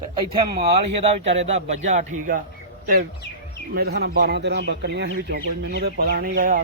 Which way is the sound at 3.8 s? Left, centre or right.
Right.